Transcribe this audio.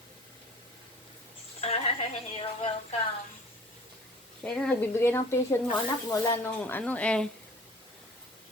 Ay, you're welcome. Siya na nagbibigay ng tuition mo, anak, mula nung ano eh.